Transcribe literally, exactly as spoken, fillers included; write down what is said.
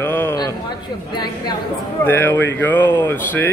And watch your bank balance grow. There we go. See?